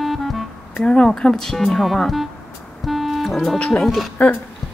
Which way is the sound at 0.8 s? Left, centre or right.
Centre.